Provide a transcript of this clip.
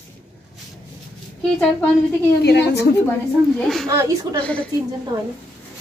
के चाबी पाउनु बित्तिकै यो मिनाको हो कि भनेर सम्झेँ। स्कुटरको त चिन्छु नि त मैले।